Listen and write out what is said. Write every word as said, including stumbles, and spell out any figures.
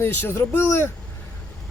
Що зробили?